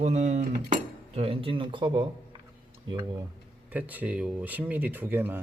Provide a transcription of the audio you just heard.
이거는 저 엔진룸 커버 요거 패치 요 10mm 두 개만.